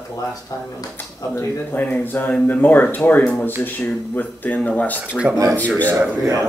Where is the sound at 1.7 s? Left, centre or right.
Left.